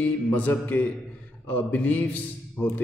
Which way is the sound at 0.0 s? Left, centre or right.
Left.